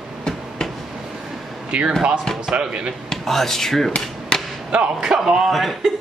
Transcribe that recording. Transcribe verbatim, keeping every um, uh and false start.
You're impossible, so that'll get me. Oh, that's true. Oh, come on.